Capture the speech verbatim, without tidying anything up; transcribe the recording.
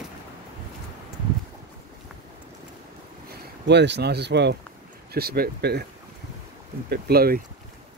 Weather's nice as well, just a bit, bit, a bit blowy.